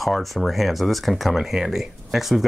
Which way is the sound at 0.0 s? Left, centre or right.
Centre.